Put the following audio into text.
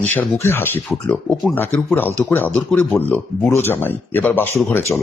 নিশার মুখে হাসি ফুটল। অপুর নাকের উপর আলতো করে আদর করে বলল, বুড়ো জামাই, এবার বাসর ঘরে চলো।